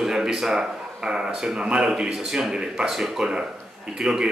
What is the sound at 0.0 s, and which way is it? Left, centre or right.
Speech, centre.